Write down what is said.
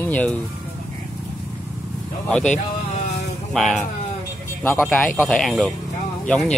Như ổi tím mà nó có trái có thể ăn được, giống như.